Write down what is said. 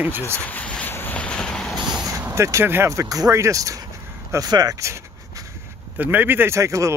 Changes that can have the greatest effect. That maybe they take a little